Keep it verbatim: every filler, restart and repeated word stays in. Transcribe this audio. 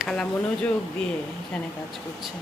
খালা মনোযোগ দিয়ে এখানে কাজ করছে।